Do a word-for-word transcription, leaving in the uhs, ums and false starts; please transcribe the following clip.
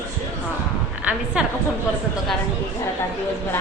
आम्ही सारखं फोन करत होतो, कारण की घरात आज दिवसभर.